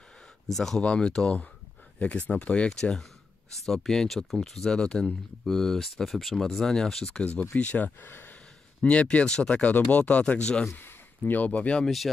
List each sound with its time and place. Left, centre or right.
0.5 s speech: centre
2.0 s speech: left
2.8 s speech: centre
7.5 s speech: left
8.1 s gasp: left
9.1 s speech: centre
10.8 s a sound: left
11.4 s speech: left
11.8 s speech: centre